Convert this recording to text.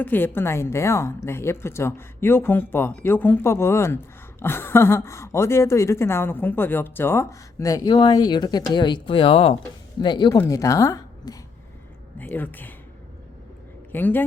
이렇게 예쁜 아이인데요. 네, 예쁘죠. 요 공법은 어디에도 이렇게 나오는 공법이 없죠. 네, 요 아이 이렇게 되어 있고요. 네, 요겁니다. 네, 이렇게 굉장히.